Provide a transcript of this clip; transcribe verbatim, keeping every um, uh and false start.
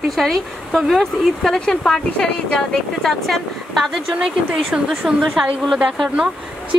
শাড়ি। তো viewers, Eid collection party sari যারা দেখতে চাচ্ছেন তাদের জন্যই কিন্তু এই সুন্দর সুন্দর শাড়িগুলো দেখানো।